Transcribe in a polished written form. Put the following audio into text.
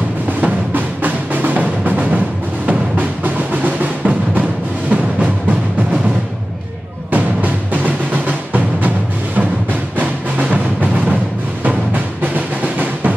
(no speech)